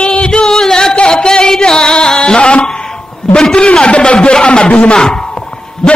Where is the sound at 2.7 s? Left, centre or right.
Centre.